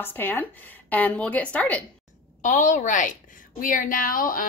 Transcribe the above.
Saucepan, and we'll get started. All right, we are now